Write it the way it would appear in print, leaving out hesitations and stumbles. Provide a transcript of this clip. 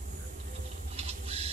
(no speech)